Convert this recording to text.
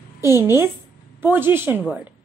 In is position word.